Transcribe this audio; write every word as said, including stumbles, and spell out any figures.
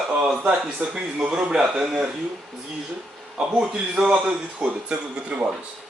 Здатність організму виробляти енергію з їжі або утилізувати відходи, це витривалість.